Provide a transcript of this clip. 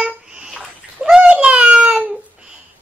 Buğlem.